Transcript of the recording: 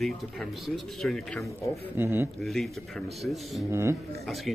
Leave the premises, to turn your camera off, leave the premises. Asking.